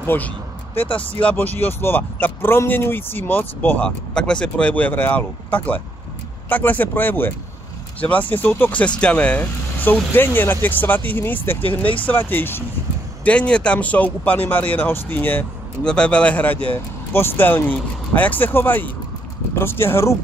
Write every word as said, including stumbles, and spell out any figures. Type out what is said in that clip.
Boží. To je ta síla Božího slova, ta proměňující moc Boha. Takhle se projevuje v reálu. Takhle. Takhle se projevuje. Že vlastně jsou to křesťané, jsou denně na těch svatých místech, těch nejsvatějších. Denně tam jsou u Panny Marie na Hostýně, ve Velehradě, Kostelník. A jak se chovají? Prostě hrubě.